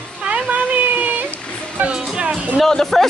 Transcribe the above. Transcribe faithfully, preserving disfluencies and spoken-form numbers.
Hi, mommy. No, the first.